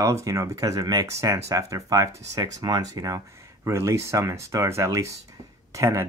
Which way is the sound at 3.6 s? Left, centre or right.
Right.